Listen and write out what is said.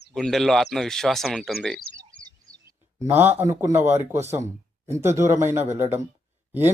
గుండెల్లో ఆత్మవిశ్వాసం ఉంటుంది. నా అనుకున్న వారి కోసం ఎంత దూరమైనా వెళ్ళడం. ఏ.